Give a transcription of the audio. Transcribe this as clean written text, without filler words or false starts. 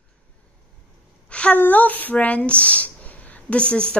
Hello friends, this is the